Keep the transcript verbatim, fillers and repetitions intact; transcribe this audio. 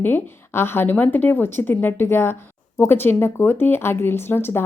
ఆ హనుమంతుడే వచ్చి తిన్నట్టుగా ఒక చిన్న కోతి ఆ గ్రిల్స్లోంచి.